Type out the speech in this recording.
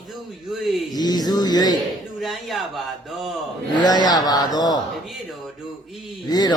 စု၍ ရည်စူး၍ လှူဒန်းရပါသော လူရရပါသော တပည့်တော်တို့ဤ တပည့်တ